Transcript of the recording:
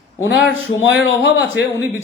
ওনার সময়ের অভাব আছে, উনি।